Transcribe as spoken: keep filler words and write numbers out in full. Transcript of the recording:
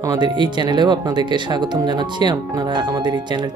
আমাদের এই চ্যানেলেও আপনাদেরকে স্বাগতম জানাচ্ছি। আপনারা আমাদের এই চ্যানেল।